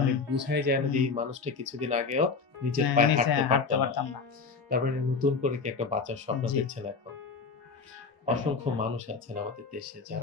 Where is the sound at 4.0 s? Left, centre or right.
Left.